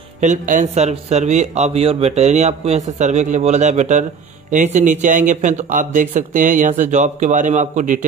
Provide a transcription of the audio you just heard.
Help and survey of your better, यानी आपको यहाँ से सर्वे के लिए बोला जाए बेटर। यहीं से नीचे आएंगे फ्रेंड तो आप देख सकते हैं यहाँ से जॉब के बारे में आपको डिटेल।